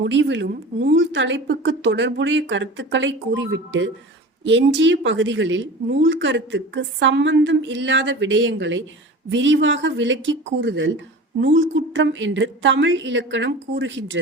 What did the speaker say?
முடிவிலும் நூல் தலைப்புக்குத் தொடர்புடைய கருத்துக்களைக் கூறிவிட்டு எஞ்சிய பகுதிகளில் நூல் கருத்துக்குச் சம்பந்தம் இல்லாத விடயங்களை விரிவாக விளக்கிக் கூறுதல் நூல்குற்றம் என்று தமிழ் இலக்கணம் கூறுகின்றது.